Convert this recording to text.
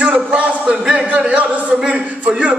You to prosper and be in good health. It's for you to